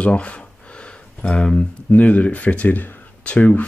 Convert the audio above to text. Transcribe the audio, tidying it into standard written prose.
Off, knew that it fitted. Two